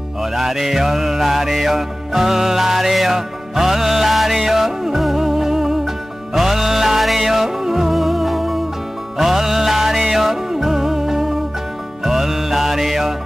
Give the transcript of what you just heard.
Olari, olari, olari, olari, olari, olari, olari.